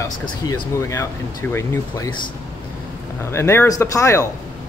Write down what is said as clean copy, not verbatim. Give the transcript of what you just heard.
House because he is moving out into a new place. And there is the pile.